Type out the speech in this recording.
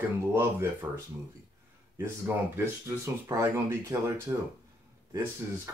Fucking love that first movie. This one's probably gonna be killer too. This is.